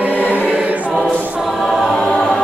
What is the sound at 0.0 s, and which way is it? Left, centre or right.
Choir, right.